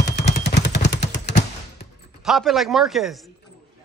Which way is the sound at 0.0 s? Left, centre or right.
Left.